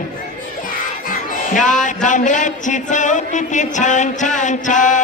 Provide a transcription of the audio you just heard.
या जांभळाची चव किती छान छान छान.